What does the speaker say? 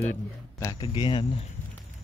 Back again.